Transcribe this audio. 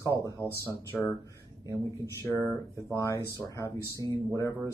Call the health center and we can share advice or have you seen whatever.